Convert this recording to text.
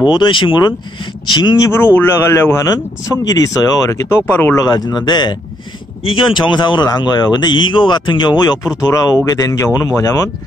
모든 식물은 직립으로 올라가려고 하는 성질이 있어요. 이렇게 똑바로 올라가는데 이건 정상으로 난 거예요. 근데 이거 같은 경우 옆으로 돌아오게 된 경우는 뭐냐면